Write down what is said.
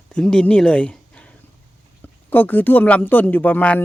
ถึงดินนี่เลย ก็คือท่วมลำต้นอยู่ประมาณ